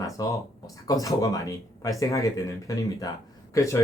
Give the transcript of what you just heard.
많아서 사건 사고가 많이 발생하게 되는 편입니다. 그래서 저희